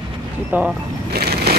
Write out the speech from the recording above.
Ito.